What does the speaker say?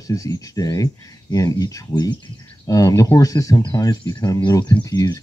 Each day and each week. The horses sometimes become a little confused.